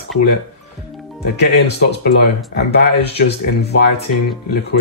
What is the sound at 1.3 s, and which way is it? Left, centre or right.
Speech, left.